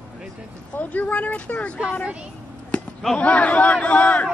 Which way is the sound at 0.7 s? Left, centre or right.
Left.